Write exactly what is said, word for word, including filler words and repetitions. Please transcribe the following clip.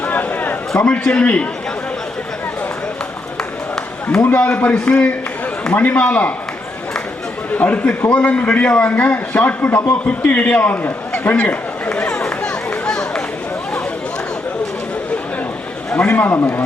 தமிழ்ச்செல்வி. மூன்றாவது பரிசு மணிமாலா. அடுத்து கோலங்கள் ரெடியா வாங்க. Shot put above fifty ரெடியா வாங்க பெண்கள். மணிமாலா மேடம்.